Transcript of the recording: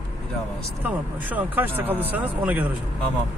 Bir daha bastım. Tamam. Şu an kaçta kalırsanız ona gelir hocam. Tamam.